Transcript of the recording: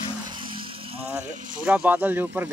और पूरा बादल जो ऊपर।